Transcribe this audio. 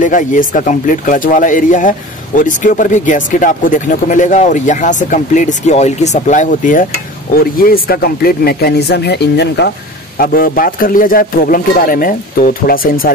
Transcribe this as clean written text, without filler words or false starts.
मिलेगा। ये इसका कंप्लीट क्लच वाला एरिया है और इसके ऊपर भी गैस्केट आपको देखने को मिलेगा और यहाँ से कंप्लीट इसकी ऑयल की सप्लाई होती है और ये इसका कंप्लीट मैकेनिज्म है इंजन का। अब बात कर लिया जाए प्रॉब्लम के बारे में तो थोड़ा सा इन सारे।